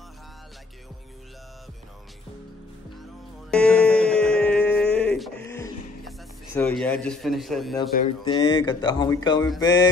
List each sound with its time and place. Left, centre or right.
3.4 s music: centre
4.9 s a sound: centre
6.5 s a man's voice: centre
8.2 s speech: centre